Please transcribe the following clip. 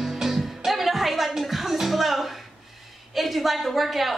Let me know how you like in the comments below if you like the workout.